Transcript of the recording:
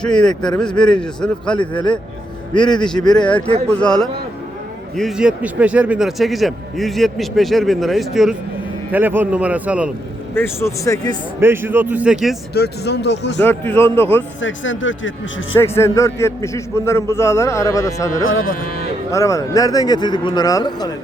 Şu ineklerimiz birinci sınıf kaliteli. Biri dişi biri erkek buzağlı. 175'er bin lira çekeceğim. 175'er bin lira istiyoruz. Telefon numarası alalım. 538 538 419 419 84 73. 84 73. Bunların buzağları arabada sanırım. Arabada. Arabada. Nereden getirdik bunları abi?